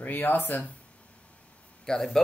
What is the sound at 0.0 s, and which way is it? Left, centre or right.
Speech, left.